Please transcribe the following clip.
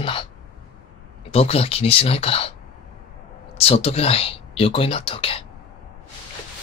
な。僕は気にしないから、ちょっとくらい横になっておけ。